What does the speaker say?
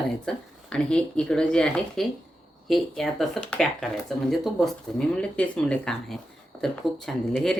करायचं आणि हे इकडं जे आहे हे हे यात असं पॅक करायचं, म्हणजे तो बसतो. मी म्हणले तेच म्हणले काम आहे, तर खूप छान दिलं हे.